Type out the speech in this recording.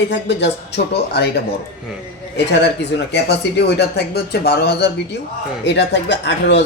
থাকবে জাস্ট ছোট আর এটা বড়, এছাড়া আর কিছু না। ক্যাপাসিটি ওইটা থাকবে হচ্ছে 12,000 বিটিউ, এটা থাকবে 18,000।